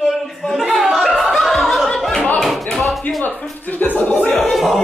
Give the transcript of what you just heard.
Der war 450, der ist reduziert.